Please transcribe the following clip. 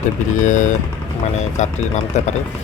বেরিয়ে মানে যাত্রী নামতে পারে।